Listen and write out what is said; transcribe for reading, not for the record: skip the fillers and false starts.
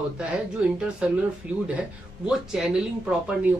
होता है, जो इंटरसेलुलर फ्लूइड है वो चैनलिंग प्रॉपर नहीं हो।